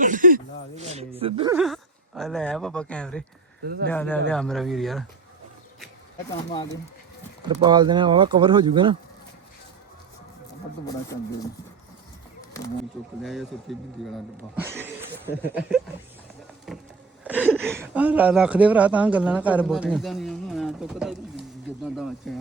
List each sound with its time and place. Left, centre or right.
0.0 s speech: right
1.5 s a man's voice: centre
3.6 s speech: right
3.8 s a man's voice: centre
7.4 s speech: centre
13.2 s a man's voice: centre
15.3 s a man's voice: centre
17.2 s a sound: centre
17.7 s a man's voice: centre